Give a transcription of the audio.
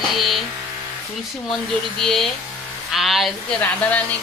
দিয়ে তুলসী মঞ্জুরি দিয়ে, আর এদিকে রাধারানী।